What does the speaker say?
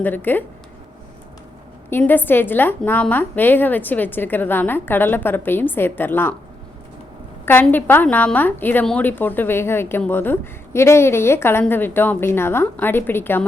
வந்திருக்கு. இந்த ஸ்டேஜில் நாம் வேக வச்சு வச்சுருக்கிறதான கடலைப்பருப்பையும் சேர்த்துடலாம். கண்டிப்பாக நாம் இதை மூடி போட்டு வேக வைக்கும்போது இடையிடையே கலந்து விட்டோம் அப்படின்னா தான் அடி பிடிக்காமல்.